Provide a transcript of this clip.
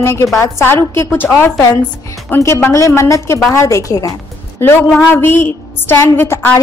के बाद शाहरुख के कुछ और फैंस उनके बंगले मन्नत के बाहर देखे गए। लोग वहां we stand with.